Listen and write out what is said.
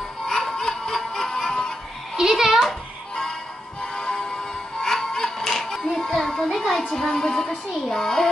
入れたよ。ねえくん、骨が一番難しいよ。